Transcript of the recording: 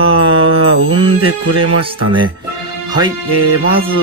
産んでくれましたね。はい、まず